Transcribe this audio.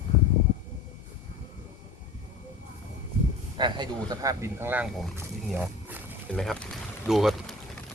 ให้ดูสภาพดินข้างล่างผมดินเหนียว เห็นไหมครับ ดูครับ